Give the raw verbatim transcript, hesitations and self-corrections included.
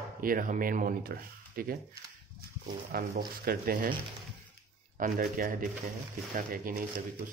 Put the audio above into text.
ये रहा main monitor, ठीक है। इसको अनबॉक्स करते हैं, अंदर क्या है देखते हैं, ठीक ठाक है कि नहीं सभी कुछ।